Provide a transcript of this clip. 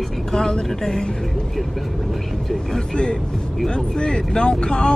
Call it a day. That's it. That's it. Don't call.